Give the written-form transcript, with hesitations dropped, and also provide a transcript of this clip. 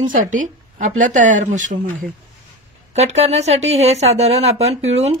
साठी आपला तयार मशरूम आहे. कट करण्यासाठी हे साधारण आपण पिळून.